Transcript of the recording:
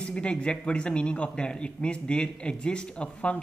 Be the exact what is the meaning of that? It means there exists a function.